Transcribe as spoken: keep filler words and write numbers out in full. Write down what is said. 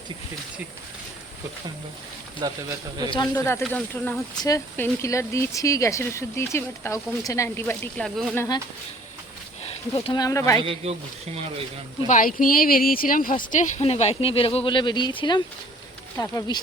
খেয়েছি, প্রচণ্ড দাঁতে ব্যথা হয়ে। প্রচণ্ড দাঁতে যন্ত্রণা হচ্ছে। পেন কিলার দিয়েছি, গ্যাসের ওষুধ দিয়েছি, বাট তাও কমছে না। অ্যান্টিবায়োটিক লাগবে মনে হয়। প্রথমে আমরা বাইক আমাকে কেউ ঘুষি মারো এখানটা। বাইক নিয়েই বেরিয়েছিলাম ফার্স্টে, মানে বাইক নিয়ে বেরোবো বলে বেরিয়েছিলাম। তারপর বৃষ্টি।